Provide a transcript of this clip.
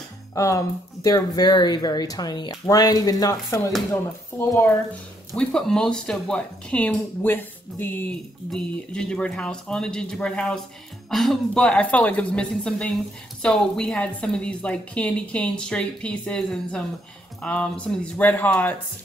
They're very, very tiny. Ryan even knocked some of these on the floor. We put most of what came with the gingerbread house on the gingerbread house, but I felt like it was missing some things. So we had some of these like candy cane straight pieces and some of these red hots.